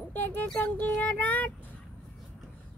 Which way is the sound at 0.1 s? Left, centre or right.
Left.